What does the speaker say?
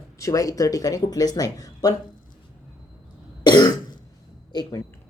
शिवाय इतर ठिकाणी कुठलेच नाही. पण एक मिनिट.